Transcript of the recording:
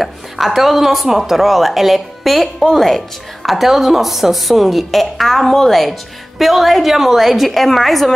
A tela do nosso Motorola, ela é POLED. A tela do nosso Samsung é AMOLED. POLED e AMOLED é mais ou menos